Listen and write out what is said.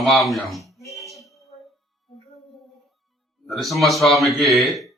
నమామ్యహం. నరసింహస్వామికి.